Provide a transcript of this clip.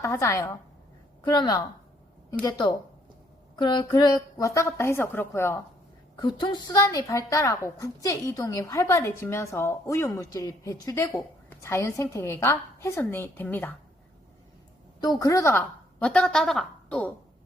하잖아요. 그러면 이제 또 그래 왔다 갔다 해서 그렇고요. 교통수단이 발달하고 국제 이동이 활발해지면서 오염물질이 배출되고 자연 생태계가 훼손이 됩니다. 또 그러다가 왔다 갔다 하다가 또